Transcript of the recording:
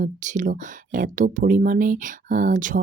হচ্ছিল, এত পরিমাণে ঝড়।